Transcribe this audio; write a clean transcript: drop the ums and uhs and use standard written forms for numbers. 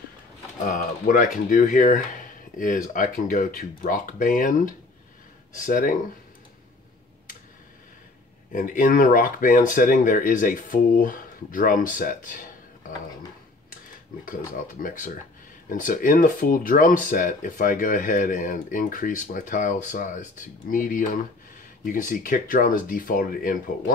What I can do here is I can go to Rockband setting. And in the Rockband setting, there is a full drum set. Let me close out the mixer. And so in the full drum set, if I go ahead and increase my tile size to medium, you can see kick drum is defaulted to input 1.